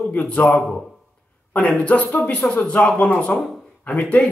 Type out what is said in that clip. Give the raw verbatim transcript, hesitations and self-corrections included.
यो जग हो। अनि हामीले जस्तो विश्वासको जग बनाउँछौँ, हामी त्यही।